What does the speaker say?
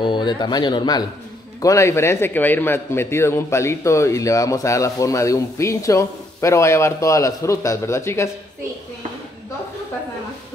De tamaño normal. Con la diferencia que va a ir metido en un palito y le vamos a dar la forma de un pincho, pero va a llevar todas las frutas, ¿verdad, chicas? Sí, sí, dos frutas nada más.